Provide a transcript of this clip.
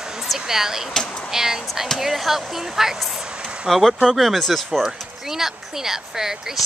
Mystic Valley, and I'm here to help clean the parks. What program is this for? Green Up Cleanup for Grace.